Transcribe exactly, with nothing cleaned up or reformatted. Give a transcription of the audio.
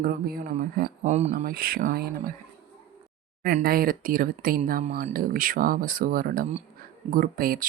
குருபியோ நமக. ஓம் நம சிவாய நமக. ரெண்டாயிரத்தி இருபத்தைந்தாம் ஆண்டு விஸ்வாவசு வருடம் குரு பெயர்ச்சி.